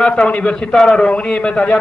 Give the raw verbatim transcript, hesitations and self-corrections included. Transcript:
Universitară a României, medaliat.